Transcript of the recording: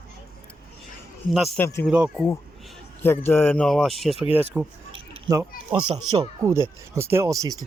W następnym roku, jak no właśnie z po no osa, co, kurde, no z tej osy jest.